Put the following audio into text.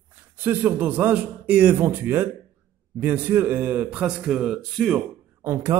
Ce surdosage est éventuel, bien sûr, presque sûr en cas.